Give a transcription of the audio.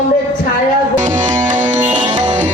Chhaya.